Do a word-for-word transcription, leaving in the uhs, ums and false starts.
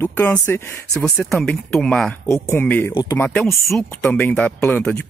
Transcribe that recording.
Do câncer. Se você também tomar ou comer, ou tomar até um suco também da planta de